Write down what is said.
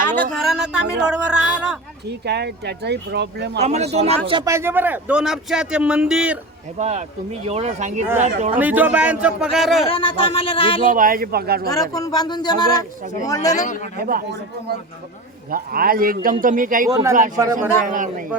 आलं घरानं तर आम्ही रोडवर राहिलो. ठीक आहे, त्याचाही प्रॉब्लेम. आम्हाला दोन हापशा पाहिजे बरं, दोन हापशा, ते मंदिर. हे बा, तुम्ही जेवढं सांगितलं तेवढं आणि विधवा बायांचा पगार. घरानं तर आम्हाला राहिले. विधवा बायाचे पगार वगैरे. घर कोण बांधून देणार? सगळे. मोडलेले. हे बा, आज एकदम तर मी काही कुठलं आश्वासन देणार नाही.